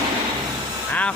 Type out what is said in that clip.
อ้าว